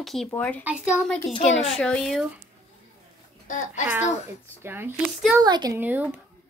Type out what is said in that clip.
Keyboard. I still have my controller. He's gonna show you how it's done. He's still like a noob.